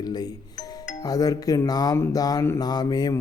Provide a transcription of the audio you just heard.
இல்லை. அதற்கு நாம் தான் நாமே.